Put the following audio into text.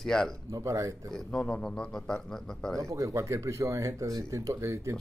No para este. No es para este. No, porque en cualquier prisión hay gente de distintos.